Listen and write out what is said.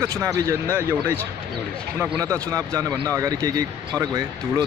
चुनाव एजेन्डा एउटै छ। हुन त चुनाव जानुभन्दा अगाडि केही केही फरक भए, धुलो।